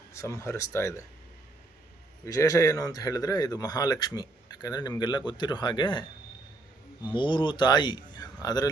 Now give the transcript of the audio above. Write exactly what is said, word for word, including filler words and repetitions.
ಸಂಹರಿಸ್ತಾ ಇದೆ. ವಿಶೇಷ ಏನು ಅಂತ ಹೇಳಿದ್ರೆ ಇದು ಮಹಾಲಕ್ಷ್ಮಿ. ಯಾಕಂದರೆ ನಿಮಗೆಲ್ಲ ಗೊತ್ತಿರೋ ಹಾಗೆ ಮೂರು ತಾಯಿ, ಅದರಲ್ಲಿ.